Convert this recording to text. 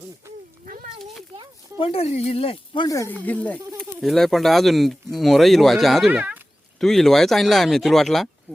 पंढरी इल्लाय, पंढरी इल्लाय. हिलाय पण अजून मोर हिलवायच्या हा तुला. तू हिलवायच आणला आम्ही, तुला वाटला.